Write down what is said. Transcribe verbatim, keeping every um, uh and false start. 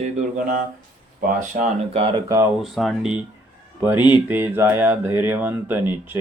दुर्गणा पाषाण कारका ओसांडी, परी ते जाया धैर्यवंत निश्चय.